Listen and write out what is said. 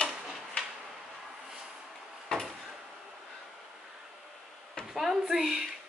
Fancy.